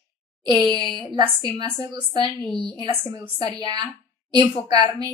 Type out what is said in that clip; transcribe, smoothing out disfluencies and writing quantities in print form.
Las que más me gustan y en las que me gustaría enfocarme.